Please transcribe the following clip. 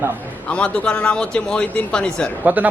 আমার দোকানের নাম হচ্ছে মহিউদ্দিন ফার্নিচার। কত?